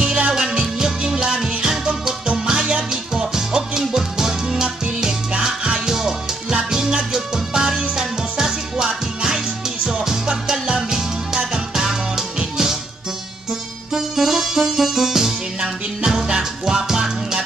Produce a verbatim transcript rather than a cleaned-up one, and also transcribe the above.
Ilawan ninyo king lamian kung puto maya biko o king budbud nga pilit kaayo. Labi na gyud kung parisan mo sa sikwati nga espiso pagkalaming tagamtamon ninyo. Sinang binawda gwapa nga.